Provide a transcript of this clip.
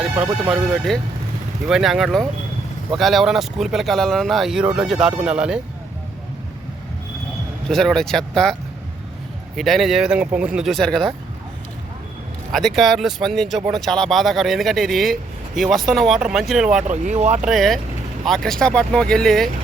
అది ప్రభుత్వ మరుగుదొడ్డి. ఇవన్నీ అంగళ్ళు. ఒకవేళ ఎవరైనా స్కూల్ పిల్లకాయలు వెళ్ళాలన్నా ఈ రోడ్డు నుంచి దాటుకుని వెళ్ళాలి. చూసారు కూడా చెత్త, ఈ డ్రైనేజ్ ఏ విధంగా పొంగుతుందో చూశారు కదా. అధికారులు స్పందించకపోవడం చాలా బాధాకరం. ఎందుకంటే ఇది ఈ వస్తున్న వాటర్ మంచినీళ్ళ వాటర్. ఈ వాటరే ఆ కృష్ణాపట్నంకి వెళ్ళి.